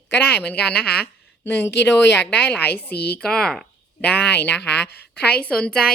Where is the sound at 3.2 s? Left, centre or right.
Centre.